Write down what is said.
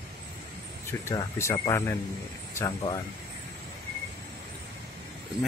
Sudah bisa panen jangkokan.